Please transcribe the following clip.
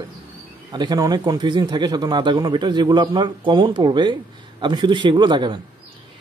আর এখানে অনেক কনফিউজিং থাকে, সাধারণত না দাগানো বেটার। যেগুলো আপনার কমন পড়বে আপনি শুধু সেগুলো দাগাবেন।